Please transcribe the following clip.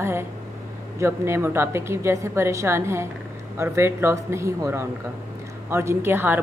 है, जो अपने मोटापे की वजह से परेशान हैं और वेट लॉस नहीं हो रहा उनका, और जिनके।